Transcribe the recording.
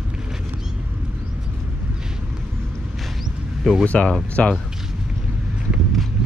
Tu besar, besar.